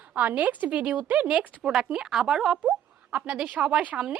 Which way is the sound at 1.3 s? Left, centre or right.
Right.